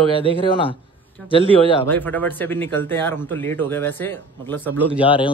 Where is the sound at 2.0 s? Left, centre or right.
Centre.